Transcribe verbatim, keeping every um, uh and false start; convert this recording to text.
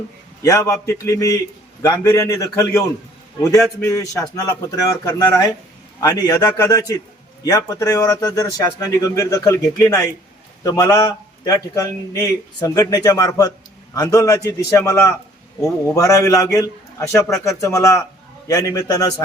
या बाबतीतली मी गांभीर्याने दखल घेऊन उद्याच मी शासनाला पत्रव्यवहार करणार आहे आणि यदा कदाचित या पत्रव्यवहाराचा जर शासनाने गंभीर दखल घेतली नाही तर मला त्या ठिकाणी संघटनेच्या मार्फत आंदोलनाची दिशा मला उ- उभारावी लागेल, अशा प्रकारचं मला या निमित्तानं.